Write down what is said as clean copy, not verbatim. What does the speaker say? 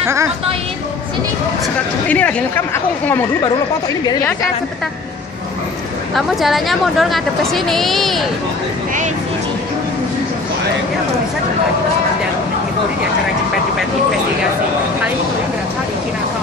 Fotoin sini. Ini lagi ngerekam, aku ngomong dulu baru lo foto ini biarin. Ya udah cepetan. Kamu jalannya mundur ngadep ke sini. Sini. Ya, pemirsa, kembali lagi bersama dan Bodi di acara Jepret-Jepret Investigasi. Kali ini kemudian berasal di Chinatown.